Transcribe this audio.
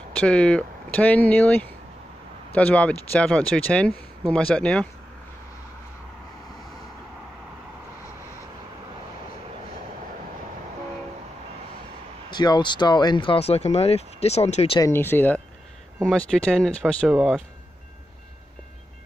210 nearly. Does arrive at Southall at 210, almost at now. It's the old style N-class locomotive. This on 210, you see that? Almost 210, it's supposed to arrive.